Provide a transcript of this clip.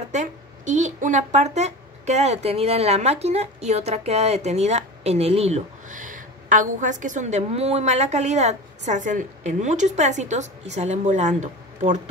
Y una parte queda detenida en la máquina y otra queda detenida en el hilo. Agujas que son de muy mala calidad se hacen en muchos pedacitos y salen volando por